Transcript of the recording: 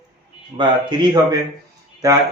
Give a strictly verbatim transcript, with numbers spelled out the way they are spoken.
বা থ্রি হবে। তা।